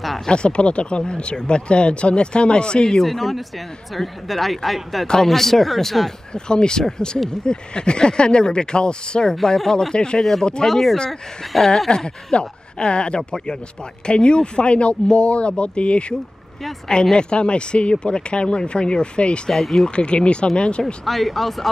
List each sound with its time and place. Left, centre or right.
0.3 s speech: left
3.0 s speech: centre
6.3 s speech: left
9.9 s speech: left
10.7 s speech: centre
12.4 s speech: left
19.5 s speech: centre
19.9 s speech: left
20.8 s speech: centre